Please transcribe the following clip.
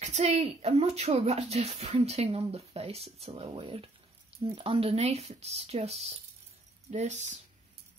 You can see, I'm not sure about the printing on the face, it's a little weird. And underneath, it's just this.